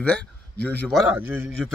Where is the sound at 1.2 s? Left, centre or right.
Right.